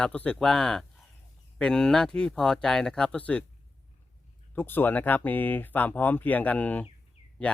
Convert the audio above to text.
ครับรู้สึกว่า เป็นหน้าที่พอใจนะครับ รู้สึก ทุกส่วนนะครับ มีความพร้อมเพรียงกัน